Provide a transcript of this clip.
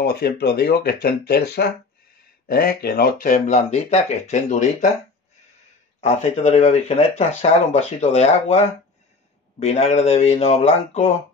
Como siempre os digo, que estén tersas, que no estén blanditas, que estén duritas. Aceite de oliva virgen extra, sal, un vasito de agua, vinagre de vino blanco.